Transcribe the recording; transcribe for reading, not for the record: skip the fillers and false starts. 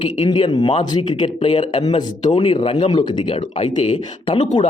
Indian మాజీ cricket player MS Dhoni రంగంలోకి దిగాడు. అయితే తను కూడా